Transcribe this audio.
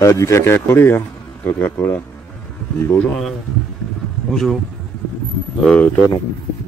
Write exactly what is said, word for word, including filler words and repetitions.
Ah, du caca collé, hein. Coca-Cola. Dis bonjour. Bonjour. Euh, toi non.